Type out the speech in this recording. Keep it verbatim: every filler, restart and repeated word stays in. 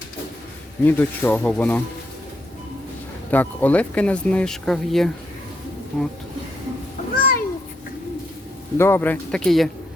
Ні до чого воно. Так, оливки на знижках є. От. Добре, такі є.